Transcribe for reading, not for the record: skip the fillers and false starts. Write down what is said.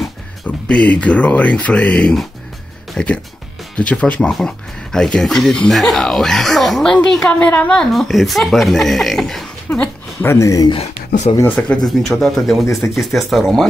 A big roaring flame. Tu ce faci, mă, acolo? I can feel it now. Nu, mângâi cameramanul. It's burning. Burning. Nu o să vină să credeți niciodată de unde este chestia asta romantică.